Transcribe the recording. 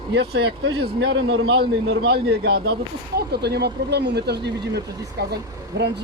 Jeszcze jak ktoś jest w miarę normalny i normalnie gada, no to spoko, to nie ma problemu, my też nie widzimy przeciwwskazań, wręcz.